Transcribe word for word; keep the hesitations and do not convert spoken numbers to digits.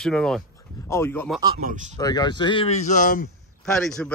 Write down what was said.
And I. Oh, you got my utmost. There you go. So here is um Paddington.